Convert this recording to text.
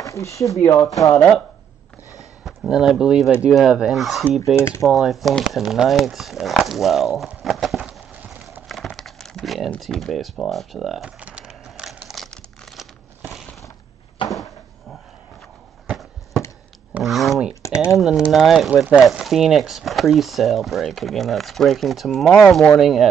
We should be all caught up. And then I believe I do have NT baseball, I think, tonight as well. The NT baseball after that. And then we end the night with that Phoenix pre-sale break. Again, that's breaking tomorrow morning at